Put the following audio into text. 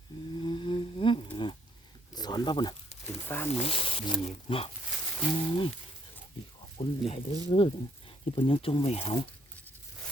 สอนป่ะปุ่นน่ะ เป็นฟาร์มเนาะ นี่เนาะ โอ้ย โชคดี ขอบคุณหลายเด้อ ที่เพิ่นยังจ่งไว้เฮา